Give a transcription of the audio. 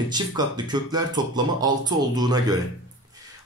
Çift katlı kökler toplamı 6 olduğuna göre.